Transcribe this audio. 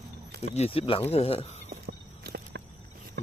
อีก20หลังเลยฮะ